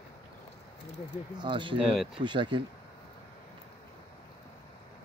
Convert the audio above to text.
Evet. Aşıyı bu şekil.